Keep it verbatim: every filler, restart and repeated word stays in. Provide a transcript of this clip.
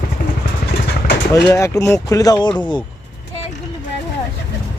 ওই যে একটু মুখ খুলে দাও, ও ঢুকুক। এইগুলো বের হয়ে আসবে।